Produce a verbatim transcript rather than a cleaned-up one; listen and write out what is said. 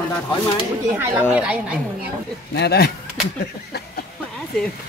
Người ta thoải mái. Của chị hai lăm cái lại nãy mười ngàn. Nè đây.